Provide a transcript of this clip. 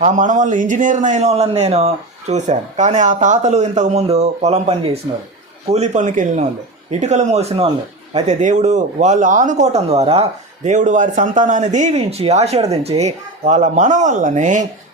ఆ మనవళ్ళు ఇంజనీర్ అయిన వాళ్ళని నేను చూశాను. కానీ ఆ తాతలు ఇంతకుముందు పొలం పని చేసిన వాళ్ళు, కూలి పనులకి వెళ్ళిన వాళ్ళు, ఇటుకలు మోసిన వాళ్ళు. అయితే దేవుడు వాళ్ళు ఆనుకోవటం ద్వారా దేవుడు వారి సంతానాన్ని దీవించి ఆశీర్వదించి వాళ్ళ మనవళ్ళని